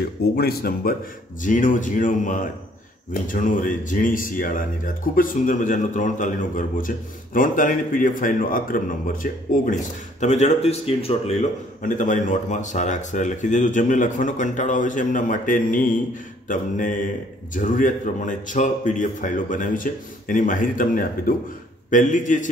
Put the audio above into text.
19 number, ઝીણો ઝીણોમાં વીંઝણો રે ઝીણી શિયાળાની રાત. ખૂબ જ સુંદર મજાનો ત્રણ તાલીનો ગરબો છે. ત્રણ તાલીની પીડીએફ ફાઇલનો આ ક્રમ નંબર છે 19. તમે ઝડપથી સ્ક્રીનશોટ લઈ લો અને તમારી નોટમાં સારા અક્ષરે લખી દેજો. જેમને લખવાનો કંટાળો આવે છે એમના માટેની તમને જરૂરિયાત પ્રમાણે 6 પીડીએફ ફાઇલો બનાવી છે, એની માહિતી તમને આપી દઉં. પહેલી જે છે.